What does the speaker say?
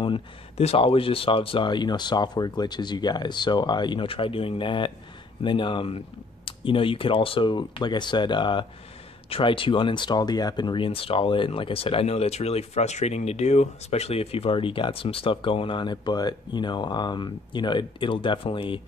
This always just solves software glitches, you guys. So try doing that. And then you could also, like I said, try to uninstall the app and reinstall it. And like I said, I know that's really frustrating to do, especially if you've already got some stuff going on it, but you know, it'll definitely